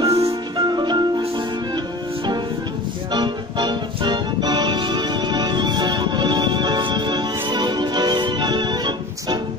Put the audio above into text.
(no speech)